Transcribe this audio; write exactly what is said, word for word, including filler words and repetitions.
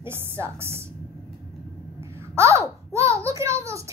This sucks. Oh, whoa, look at all those